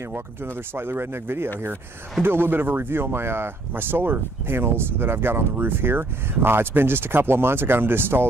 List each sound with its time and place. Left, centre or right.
0.1 s speech: right